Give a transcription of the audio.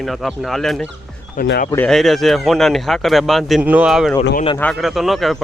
તો આપણે હાલે નહીં. અને આપણી હારે છે હોનાની હાકરે બાંધીને ન આવે ને, ઓલે હોનાની હાકરે તો ન કહેવાય.